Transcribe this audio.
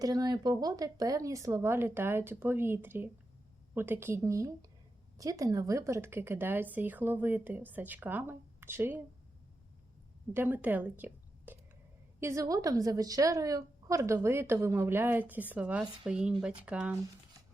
Вітряної погоди певні слова літають у повітрі. У такі дні діти навипередки кидаються їх ловити сачками чи для метеликів. І згодом за вечерею гордовито вимовляють ці слова своїм батькам.